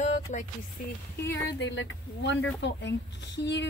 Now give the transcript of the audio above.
Look like you see here, they look wonderful and cute.